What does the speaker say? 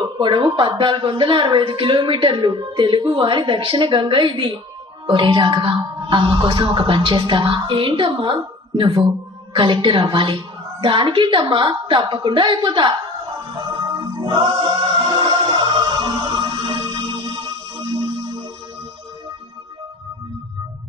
పొడవు 1465 కిలోమీటర్లు. తెలుగు వారి దక్షిణ గంగ ఇది. ఒరే రాఘవ, అమ్మ కోసం ఒక పని చేస్తావా? ఏంటమ్మా? నువ్వు కలెక్టర్ అవ్వాలి. దానికేంటమ్మా, తప్పకుండా అయిపోతా.